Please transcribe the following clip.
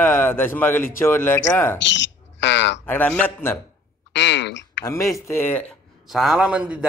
దశమభాగాలు ఇచ్చేవాడు లేక అక్కడ అమ్మేస్తున్నారు. అమ్మేస్తే చాలామంది.